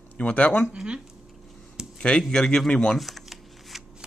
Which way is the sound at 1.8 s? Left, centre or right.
Centre.